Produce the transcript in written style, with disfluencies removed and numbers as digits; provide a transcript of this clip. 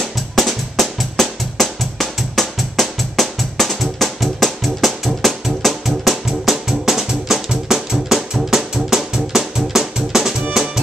(no speech)